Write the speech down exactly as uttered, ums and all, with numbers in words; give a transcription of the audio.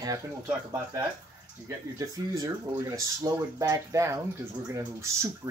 Happen. We'll talk about that. You got your diffuser, where we're gonna slow it back down because we're gonna go super.